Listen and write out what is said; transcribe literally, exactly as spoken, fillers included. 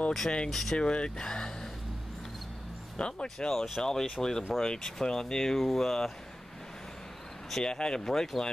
Oil change to it. Not much else. Obviously the brakes. Put on new, uh, see, I had a brake line.